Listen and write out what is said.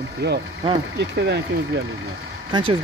Yo'q. Ha. Ikkitadan keyin o'zgardi. Qancha?